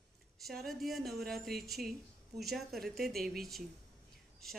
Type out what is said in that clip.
शारदीय नवरात्रीची पूजा करते देवीची.